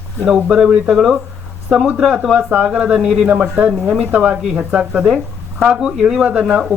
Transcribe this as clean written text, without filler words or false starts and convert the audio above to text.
ಇನ್ನು ಉಬ್ಬರವಿಳಿತಗಳು: ಸಮುದ್ರ ಅಥವಾ ಸಾಗರದ ನೀರಿನ ಮಟ್ಟ ನಿಯಮಿತವಾಗಿ ಹೆಚ್ಚಾಗ್ತದೆ ಹಾಗೂ ಇಳಿಯುವುದನ್ನು.